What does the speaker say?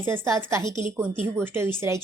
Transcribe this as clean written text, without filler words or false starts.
असतं. आज काही केली कोणतीही गोष्ट विसरायची.